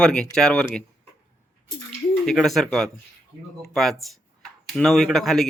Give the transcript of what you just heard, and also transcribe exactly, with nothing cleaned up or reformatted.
वर घे, चार वर घे. इकडं सरकव आता. पाच, नऊ इकडं खाली घे.